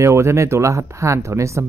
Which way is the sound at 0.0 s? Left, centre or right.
Right.